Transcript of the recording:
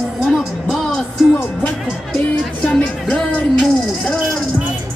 I'm a boss, you a worker, bitch. I make bloody moves.